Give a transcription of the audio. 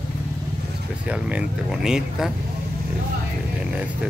Especialmente bonita en este